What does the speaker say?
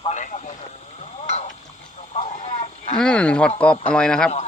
ทอดกรอบอร่อยนะครับ